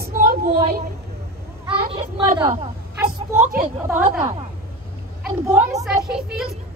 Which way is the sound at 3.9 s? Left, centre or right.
Centre.